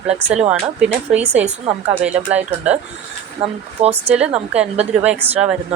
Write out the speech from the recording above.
XLുമാണ്. പിന്നെ ഫ്രീ സൈസും നമുക്ക് അവൈലബിൾ ആയിട്ടുണ്ട്. നമുക്ക് പോസ്റ്റിൽ നമുക്ക് 80 രൂപ എക്സ്ട്രാ വരുന്നു.